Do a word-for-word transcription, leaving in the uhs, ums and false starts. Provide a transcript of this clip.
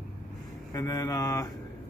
And then uh,